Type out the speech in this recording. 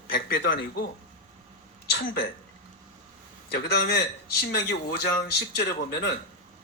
100배도 아니고 1000배. 자, 그 다음에 신명기 5장 10절에 보면은